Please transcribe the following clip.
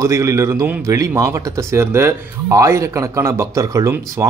பகுதிகளிலிருந்தும் வெளி மாவட்டத்தை சேர்ந்த ஆயிரக்கணக்கான பக்தர்களும்.